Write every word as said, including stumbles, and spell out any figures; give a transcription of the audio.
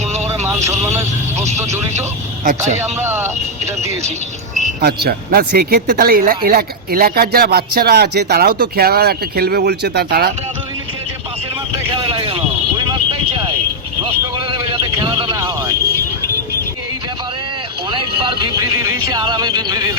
কোন্নগরের মান সম্মানের প্রশ্ন জড়িত, আচ্ছা। তাই আমরা এটা দিয়েছি। আচ্ছা, না সেক্ষেত্রে তাহলে এলা- এলাকা এলাকার যারা বাচ্চারা আছে তারাও তো খেলা একটা খেলবে বলছে, তা তারা এতদিন খেলেছে, পাশের মাঠটাই খেলে না কেন? ওই মাঠটাই চাই, নষ্ট করে দেবে যাতে খেলাটা না হয়। এই ব্যাপারে অনেকবার বিবৃতি দিয়েছি, আর আমি বিবৃতি।